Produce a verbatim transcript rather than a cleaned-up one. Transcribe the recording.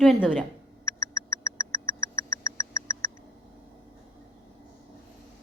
Thiruvananthapuram.